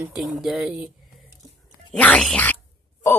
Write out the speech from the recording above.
Something dirty. Oh.